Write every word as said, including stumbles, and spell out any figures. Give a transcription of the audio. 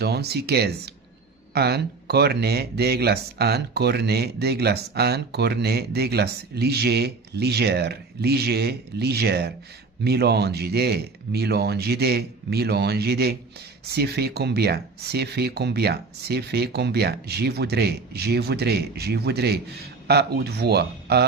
Dans ces cases. Un cornet de glace, un cornet de glace, un cornet de glace. Léger, légère, léger, légère. Mélange des, mélange des, mélange des. C'est fait combien? C'est fait combien? C'est fait combien? Je voudrais, je voudrais, je voudrais. À haute voix, à.